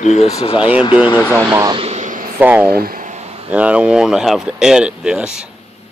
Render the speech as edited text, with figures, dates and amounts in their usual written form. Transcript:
Do this as I am doing this on my phone, and I don't want to have to edit this.